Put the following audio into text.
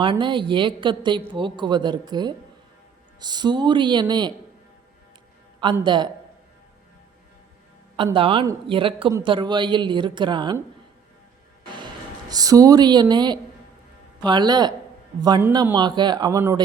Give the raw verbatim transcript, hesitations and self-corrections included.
மன ஏக்கத்தை போக்குவதற்கு சூரியனே அந்த அந்த ஆண் இறக்கும் தருவாயில் இருக்கிறான். சூரியனே பல வண்ணமாக அவனுடைய.